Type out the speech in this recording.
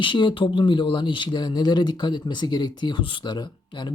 Kişiye toplum ile olan ilişkilerine nelere dikkat etmesi gerektiği hususları, yani.